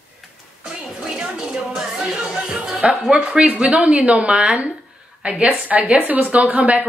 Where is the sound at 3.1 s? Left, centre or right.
Centre.